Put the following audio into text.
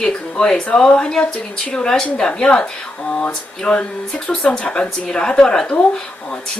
근거해서 한의학적인 치료를 하신다면 이런 색소성 자반증이라 하더라도.